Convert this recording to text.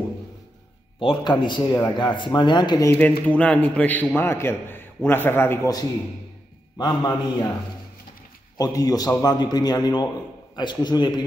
Porca miseria ragazzi, ma neanche nei 21 anni pre-Schumacher una Ferrari così. Mamma mia. Oddio, salvando i primi anni, no, a esclusione dei primi